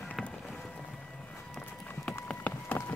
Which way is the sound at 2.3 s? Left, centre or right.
Left.